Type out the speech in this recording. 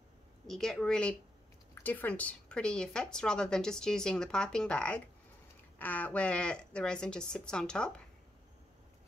You get really different pretty effects rather than just using the piping bag where the resin just sits on top.